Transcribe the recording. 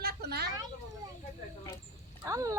আল্লাহ।